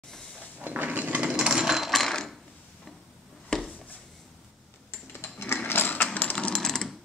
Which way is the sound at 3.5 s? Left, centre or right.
Centre.